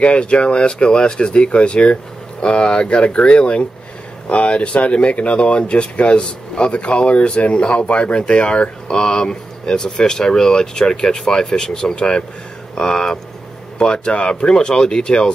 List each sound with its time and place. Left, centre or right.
0.0 s speech: left